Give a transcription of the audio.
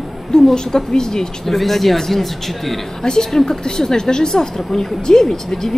Думала, что как везде, с 4 до везде 11. 11-4. А здесь прям как-то все, знаешь, даже завтрак у них 9 до 9.